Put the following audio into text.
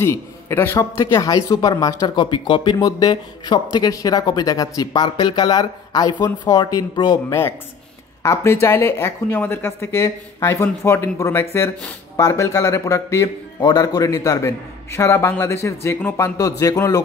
এটা সব থেকে high super master copy, কপির মধ্যে সব থেকে সেরা কপি দেখাচ্ছি, purple colour iPhone 14 Pro Max। আপনি চাইলে এখনই আমাদের কাছ থেকে আইফোন 14 প্রো ম্যাক্সের পার্পেল কালারের প্রোডাক্টটি অর্ডার করে নিতে পারবেন। সারা বাংলাদেশের যে কোনো প্রান্ত, যে কোনো লোক।